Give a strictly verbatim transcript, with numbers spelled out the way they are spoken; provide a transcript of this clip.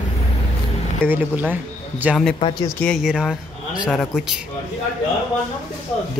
Available है जहाँ हमने परचेज़ किया। ये रहा सारा कुछ।